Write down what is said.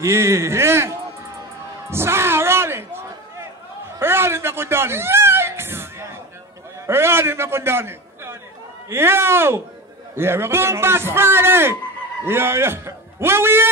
Yeah. Yeah. Sir, run it. Run it, make we done it. Yikes. Run it, make we done it. Yo. Yeah, we're Boombox Friday. Yeah, yeah. Where we